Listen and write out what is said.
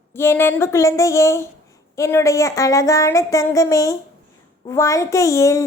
என் அன்பு குழந்தையே, என்னுடைய அழகான தங்கமே, வாழ்க்கையில்.